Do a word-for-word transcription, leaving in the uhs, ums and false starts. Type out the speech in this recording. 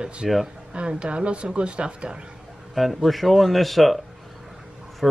Yeah. And uh, lots of good stuff there. And we're showing this uh, for.